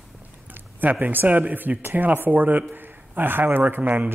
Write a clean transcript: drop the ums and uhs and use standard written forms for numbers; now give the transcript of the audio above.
That being said, if you can afford it, I highly recommend